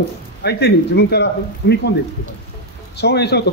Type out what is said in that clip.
相手に自分から踏み込んでいくって感じです。正面衝突。